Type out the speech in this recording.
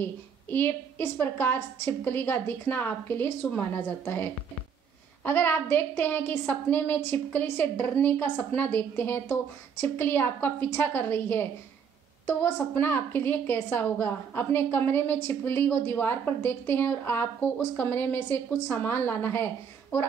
ये इस प्रकार छिपकली का दिखना आपके लिए शुभ माना जाता है। अगर आप देखते हैं कि सपने में छिपकली से डरने का सपना देखते हैं तो छिपकली आपका पीछा कर रही है, तो वो सपना आपके लिए कैसा होगा। अपने कमरे में छिपकली को दीवार पर देखते हैं और आपको उस कमरे में से कुछ सामान लाना है और।